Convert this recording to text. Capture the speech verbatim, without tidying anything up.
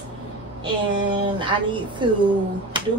And I need to do